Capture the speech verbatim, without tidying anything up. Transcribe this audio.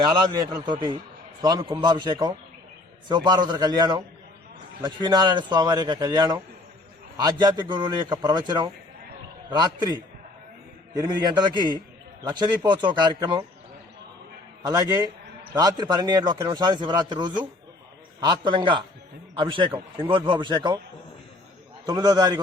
వేలాది లీటర్లతోటి స్వామి కుంభాభిషేకం, శివపార్వతుల కళ్యాణం, లక్ష్మీనారాయణ స్వామి వారి యొక్క కళ్యాణం, ఆధ్యాత్మిక గురువుల యొక్క ప్రవచనం, రాత్రి ఎనిమిది గంటలకి లక్షదీపోత్సవ కార్యక్రమం, అలాగే రాత్రి పన్నెండు గంటల ఒక్క నిమిషానికి శివరాత్రి రోజు ఆత్మలింగ అభిషేకం, లింగోద్భవ అభిషేకం, తొమ్మిదో తారీఖు.